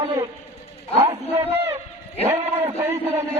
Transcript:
ఆశీస్సులతో.